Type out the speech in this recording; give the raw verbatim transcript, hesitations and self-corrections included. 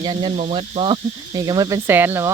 ยันเงินบ่หมดบ่นี่ก็หมดเป็นแสนแล้วบ่